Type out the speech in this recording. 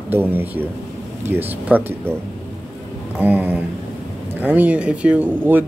Down your hair. Yes, pat it down. I mean, if you would